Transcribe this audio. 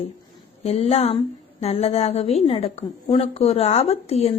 எல்லாம் நல்லதாகவே நடக்கும். உனக்கு ஒரு ஆபத்து.